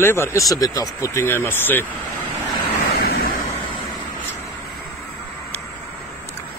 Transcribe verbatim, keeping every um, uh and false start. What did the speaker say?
Flavor is a bit off-putting, I must say.